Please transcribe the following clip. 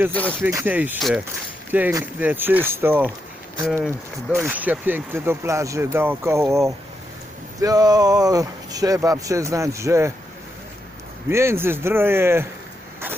Jest coraz piękniejsze. Piękne, czysto, dojścia piękne do plaży dookoło. To trzeba przyznać, że Międzyzdroje.